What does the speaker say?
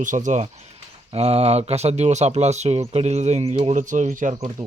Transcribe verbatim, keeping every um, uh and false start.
दिवसाचा अं, कसा दिवस आपला सु कडीला जाईन एवढंच विचार करतो.